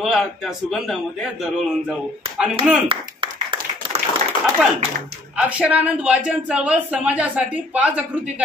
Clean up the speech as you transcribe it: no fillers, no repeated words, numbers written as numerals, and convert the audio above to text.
त्या सुगंधामध्ये दरवळून जाऊ. आणि म्हणून आपण अक्षरानंद वाचन चळवळ समाजासाठी 5 आकृती.